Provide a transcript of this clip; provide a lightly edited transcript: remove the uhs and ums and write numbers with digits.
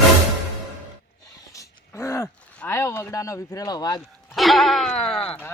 આયો વગડાનો વિફરેલો વાઘ.